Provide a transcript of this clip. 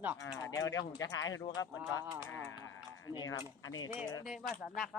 เนาะ เดี๋ยวผมจะถ่ายให้ดูครับ มันก็ นี่ครับ อันนี้คือ นี่วัดสำนักครับ